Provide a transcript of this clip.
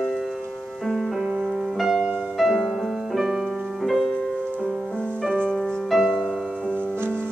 (no speech)